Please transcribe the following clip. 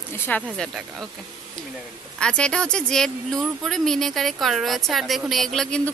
7000 টাকা। ওকে, আচ্ছা, এটা হচ্ছে জেড ব্লুর উপরে মিনাকারি করা রয়েছে। আর দেখুন এগুলো কিন্তু